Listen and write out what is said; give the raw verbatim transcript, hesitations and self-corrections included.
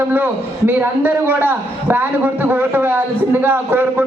మీరందరూ కూడా ఫ్యాన్ గుర్తుకు ఓటు వేయాల్సిందిగా కోరుకుంటున్నాను.